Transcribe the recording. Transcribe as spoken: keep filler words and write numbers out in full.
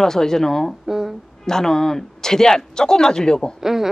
그래서 이제는 음. 나는 최대한 조금만 주려고. 음.